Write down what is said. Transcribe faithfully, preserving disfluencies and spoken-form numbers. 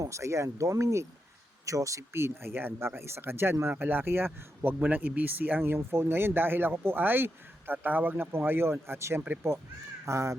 Ayan, Dominic, Josephine. Ayan, baka isa ka dyan mga kalaki ha. Huwag mo nang i-busy ang iyong phone ngayon dahil ako po ay tatawag na po ngayon. At syempre po, uh,